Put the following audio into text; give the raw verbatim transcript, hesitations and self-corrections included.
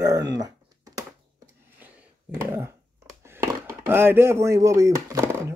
Yeah. I definitely will be.